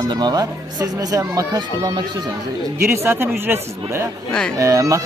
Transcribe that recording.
Var. Siz mesela makas kullanmak istiyorsanız giriş zaten ücretsiz buraya. Evet. Makas.